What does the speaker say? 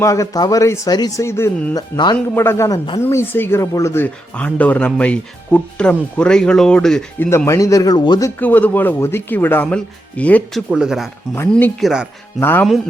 தவறை சரி செய்து 4 மடங்கான நன்மை செய்கிற பொழுது ஆண்டவர் நம்மை குற்றம் குறைகளோடு இந்த மனிதர்கள் ஒதுக்குவது போல ஒதுக்கி விடாமல் ஏற்றுக்கொள்ளுகிறார், மன்னிக்கிறார். நாமும்.